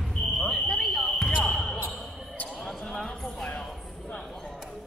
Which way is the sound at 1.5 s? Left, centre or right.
Centre.